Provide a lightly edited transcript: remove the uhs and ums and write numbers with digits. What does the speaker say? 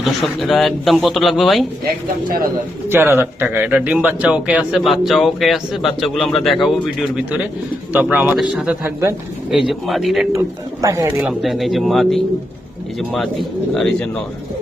দর্শক, এটা একদম কত লাগবে ভাই? একদম 4000। 4000 টাকা। এটা ডিম বাচ্চা ওকে আছে, বাচ্চা ওকে আছে। বাচ্চাগুলো আমরা দেখাবো ভিডিওর ভিতরে, তো আপনারা আমাদের সাথে থাকবেন। এই যে মাদির একটু দেখাই দিলাম, দেন এই যে মাদি, এই যে মাদি আর এই যে নর।